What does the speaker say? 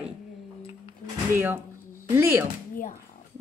Leo. Leo.